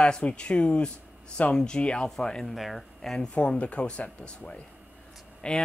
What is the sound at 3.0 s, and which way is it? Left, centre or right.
Speech, centre.